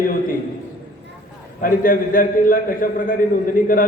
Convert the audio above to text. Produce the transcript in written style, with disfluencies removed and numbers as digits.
होती आणि त्या विद्यार्थ्यांना कशा प्रकारे नोंदणी करावी.